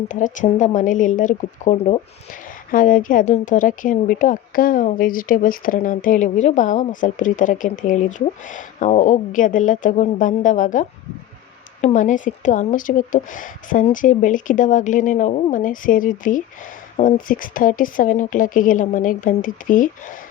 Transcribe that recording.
ಒಂಥರ ಚೆಂದ ಮನೇಲಿ ಎಲ್ಲರೂ ಕುತ್ಕೊಂಡು. ಹಾಗಾಗಿ ಅದನ್ನು ತರೋಕ್ಕೆ ಅಂದ್ಬಿಟ್ಟು ಅಕ್ಕ ವೆಜಿಟೇಬಲ್ಸ್ ತರೋಣ ಅಂತ ಹೇಳಿ ಹೋಗಿದ್ರು, ಭಾವ ಮಸಾಲೆ ಪುರಿ ತರೋಕ್ಕೆ ಅಂತ ಹೇಳಿದರು. ಹೋಗಿ ಅದೆಲ್ಲ ತಗೊಂಡು ಬಂದವಾಗ ಮನೆ ಸಿಕ್ತು. ಆಲ್ಮೋಸ್ಟ್ ಇವತ್ತು ಸಂಜೆ ಬೆಳಕಿದ್ದವಾಗಲೇ ನಾವು ಮನೆ ಸೇರಿದ್ವಿ. ಒಂದು 6:30 7 ಓ ಕ್ಲಾಕಿಗೆಲ್ಲ ಮನೆಗೆ ಬಂದಿದ್ವಿ.